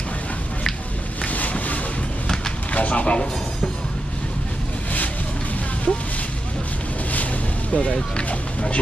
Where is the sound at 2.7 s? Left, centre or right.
Left.